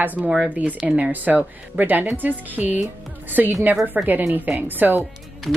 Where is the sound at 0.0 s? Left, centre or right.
Right.